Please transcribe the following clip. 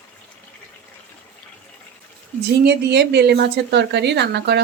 ঝিঙে দিয়ে বেলে মাছের তরকারি রান্না করা।